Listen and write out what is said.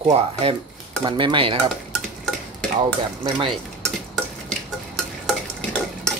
คั่วให้มันไม่ไหม้นะครับ เอาแบบไม่ไหม้